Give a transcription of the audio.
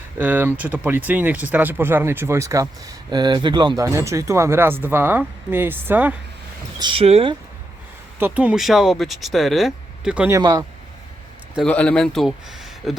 czy to policyjnych, czy straży pożarnej, czy wojska wygląda, nie? Czyli tu mamy raz, dwa miejsca, trzy, to tu musiało być cztery, tylko nie ma tego elementu.